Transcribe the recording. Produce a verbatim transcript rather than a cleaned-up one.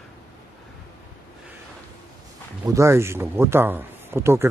菩提寺のボタン、仏。